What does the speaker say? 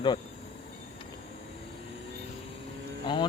Dot. Oh.